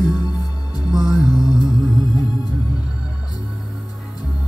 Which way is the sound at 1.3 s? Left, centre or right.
Left.